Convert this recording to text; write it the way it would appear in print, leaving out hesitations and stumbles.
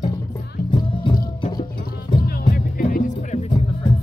No, everything. I just put everything in the front.